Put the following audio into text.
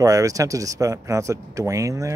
Sorry, I was tempted to pronounce it Dwayne there.